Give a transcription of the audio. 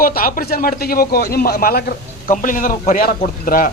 Operation ಮಾಡಿ ತೆಗಿಬೇಕು. ನಿಮ್ಮ ಮಾಲಕರ ಕಂಪ್ನಿಯಿಂದ ಪರಿಹಾರ ಕೊಡ್ತಿದ್ರ?